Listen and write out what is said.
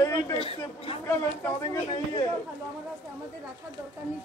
यही टाइप से पुलिस का लाइन चाहेंगे नहीं है। ভালো, আমাদের রাখার দরকার নেই।